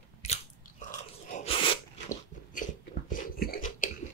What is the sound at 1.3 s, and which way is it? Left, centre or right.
Sneeze, centre.